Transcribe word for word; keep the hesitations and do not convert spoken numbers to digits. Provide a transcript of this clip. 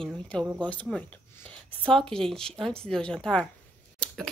Então, eu gosto muito. Só que, gente, antes de eu jantar, eu